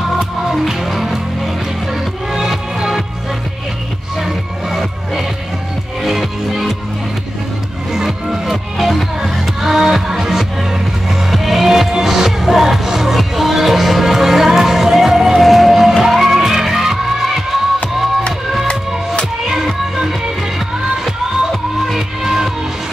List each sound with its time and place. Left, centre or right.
0.2 s music: centre
4.2 s music: centre
7.9 s music: centre
19.5 s music: centre
20.1 s music: centre